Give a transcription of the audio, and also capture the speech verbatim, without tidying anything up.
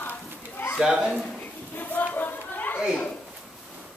Seven, eight.